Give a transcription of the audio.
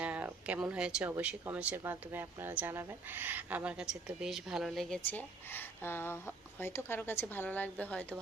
কেমন হয়েছে অবশ্যই কমেন্টসের মাধ্যমে আপনারা জানাবেন। আমার কাছে তো বেশ ভালো লেগেছে। হয়তো কারো কাছে ভালো লাগবে, হয়তো।